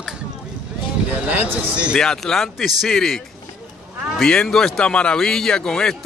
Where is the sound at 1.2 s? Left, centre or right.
Centre.